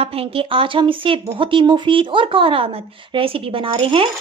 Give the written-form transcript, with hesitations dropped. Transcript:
फेंके। आज हम इससे बहुत ही मुफीद और कारआमद रेसिपी बना रहे हैं।